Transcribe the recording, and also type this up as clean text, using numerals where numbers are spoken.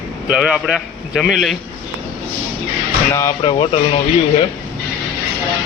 એટલે હવે આપણે જમી લઈ અને આ આપણે હોટલનો વ્યૂ છે.